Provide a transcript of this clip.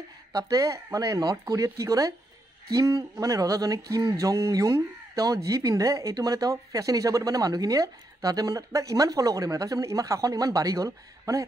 তাতে মানে নৰ্থ কোৰিয়াত কি কৰে, কিম মানে ৰজাজনে কিম জং ইউং, তেওঁ যি পিন্ধে এইটো মানে তেওঁ ফেশ্বন হিচাপত মানে মানুহখিনিয়ে তাতে মানে তাক ইমান ফ'ল' কৰে মানে। তাৰপিছত মানে ইমান শাসন ইমান বাঢ়ি গ'ল মানে।